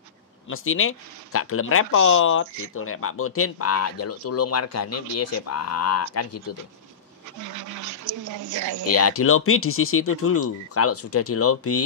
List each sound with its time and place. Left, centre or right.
0.5 s speech: left
7.3 s speech: right
8.8 s speech: left